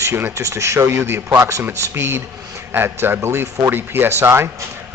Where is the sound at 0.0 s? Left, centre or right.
Right.